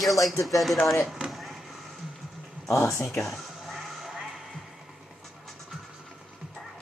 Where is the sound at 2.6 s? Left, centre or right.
Left.